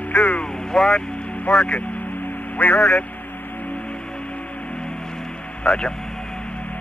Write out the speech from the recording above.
2, 1, mark it. We heard it. Roger.